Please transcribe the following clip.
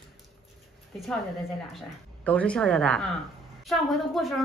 给俏俏的这俩是，都是俏俏的。啊，上回他过生。